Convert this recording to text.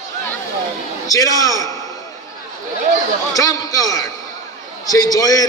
Cherag, Trump card, সেই জয়ের।